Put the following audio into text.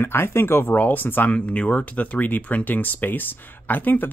I think overall, since I'm newer to the 3D printing space, I think that